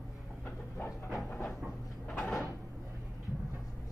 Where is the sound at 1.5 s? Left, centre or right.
Centre.